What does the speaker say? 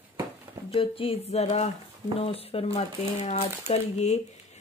जो चीज़ ज़रा नोश फरमाते हैं। आजकल ये।